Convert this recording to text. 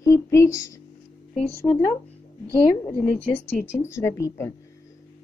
He preached, preached मतलब gave religious teachings to the people.